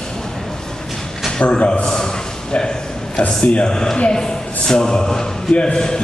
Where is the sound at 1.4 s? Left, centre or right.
Left.